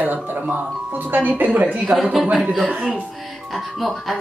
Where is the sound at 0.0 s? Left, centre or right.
Right.